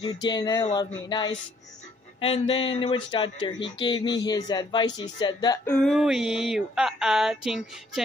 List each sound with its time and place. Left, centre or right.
0.0 s music: centre
2.1 s speech: left
5.8 s a sound: centre